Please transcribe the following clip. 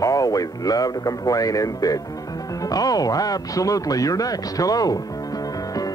Always love to complain and bitch. Oh, absolutely. You're next. Hello.